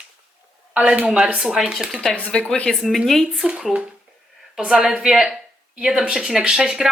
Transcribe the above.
Ale numer, słuchajcie, tutaj w zwykłych jest mniej cukru, bo zaledwie 1,6 g.